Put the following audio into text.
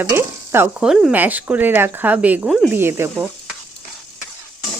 তখন ম্যাশ করে রাখা বেগুন দিয়ে দেব।